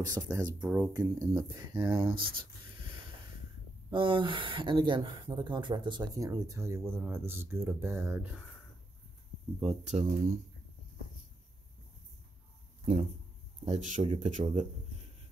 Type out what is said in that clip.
Stuff that has broken in the past. And again, not a contractor, so I can't really tell you whether or not this is good or bad. But, you know, I just showed you a picture of it.